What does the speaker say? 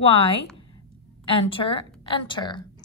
Y, enter, enter.